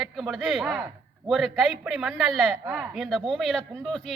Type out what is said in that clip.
கேட்கும் பொழுது ஒரு கைப்பிடி மண் அல்ல, இந்த பூமியில குண்டூசி.